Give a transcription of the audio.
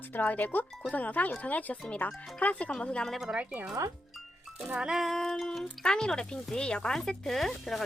들어가게 되고 구성 영상 요청해 주셨습니다. 하나씩 한번 소개 한번 해보도록 할게요. 우선은 까미로 wrapping지 여과 한 세트 들어가.